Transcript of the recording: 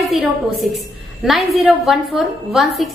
026 901416.